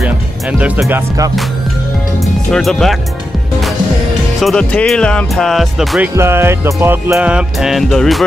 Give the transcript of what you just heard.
And there's the gas cap. So the back. So the tail lamp has the brake light, the fog lamp, and the reverse.